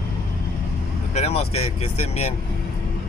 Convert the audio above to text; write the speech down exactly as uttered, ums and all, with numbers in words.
Esperemos que, que estén bien.